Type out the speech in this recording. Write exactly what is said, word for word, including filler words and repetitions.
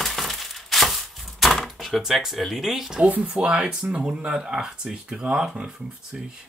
Schritt sechs erledigt. Ofen vorheizen, hundertachtzig Grad, hundertfünfzig.